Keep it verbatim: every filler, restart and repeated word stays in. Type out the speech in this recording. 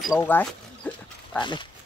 Lô cái. Bạn đi.